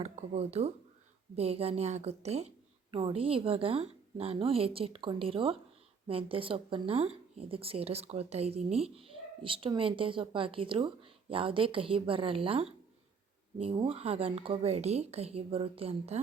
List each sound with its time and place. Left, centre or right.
0.0 s speech: right